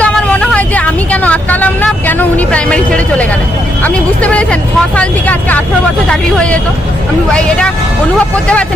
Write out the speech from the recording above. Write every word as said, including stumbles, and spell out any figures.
আমার মনে হয় যে আমি কেন আটকালাম না, কেন উনি প্রাইমারি ছেড়ে চলে গেলেন? আপনি বুঝতে পেরেছেন, ছ সাল থেকে আজকে আঠেরো বছর চাকরি হয়ে যেত। আপনি এটা অনুভব করতে পারছেন?